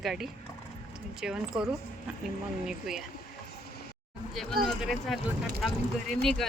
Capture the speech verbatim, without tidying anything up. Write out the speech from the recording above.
गाडी. जेवण करू आणि मग निघूया. जेवण वगैरे झालं, आता आम्ही घरी निघालो.